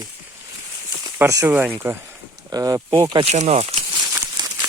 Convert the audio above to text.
Паршивенько. По качанах.